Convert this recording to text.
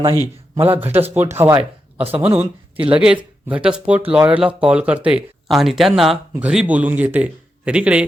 नाही, मला घटस्फोट हवाय, असं म्हणून ती लगेच घटस्फोट लॉयरला कॉल करते आणि त्यांना घरी बोलून घेते. तर इकडे.